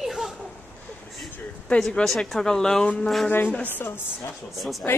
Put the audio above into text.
B'fhéidir go bhfuil sé ag tógáil lón nó rud éigin. Sos.